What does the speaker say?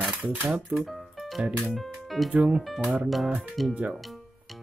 Satu-satu dari yang ujung warna hijau.